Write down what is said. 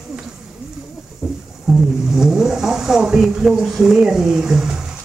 Arī jūra atkal bija kļuvusi mierīga.